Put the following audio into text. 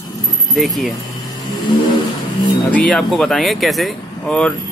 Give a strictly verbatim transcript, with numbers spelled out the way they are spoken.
देखिए अभी ये आपको बताएंगे कैसे और।